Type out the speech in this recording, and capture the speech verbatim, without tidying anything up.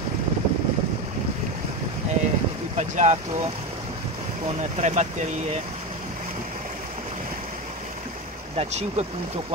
È equipaggiato con tre batterie da cinque virgola quattro.